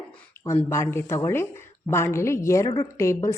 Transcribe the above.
ಒಂದು ಬಾಣಲಿ ತೊಗೊಳ್ಳಿ. ಬಾಣಲಿಲಿ 2 ಟೇಬಲ್